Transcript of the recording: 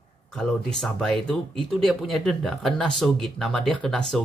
Kalau di Sabah itu dia punya denda, kena sogit, nama dia kena sogit.